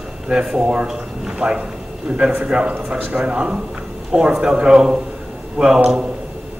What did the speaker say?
therefore, like, we better figure out what the fuck's going on. Or if they'll go, well,